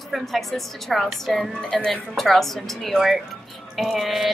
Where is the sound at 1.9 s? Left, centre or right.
Centre.